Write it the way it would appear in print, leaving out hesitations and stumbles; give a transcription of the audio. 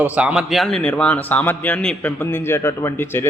సామర్థ్యాన్ని నిర్వహణ సామర్థ్యాన్ని పెంపొందించేటటువంటి చర్యలు.